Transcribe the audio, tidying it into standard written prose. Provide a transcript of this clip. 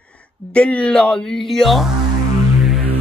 Dell'olio.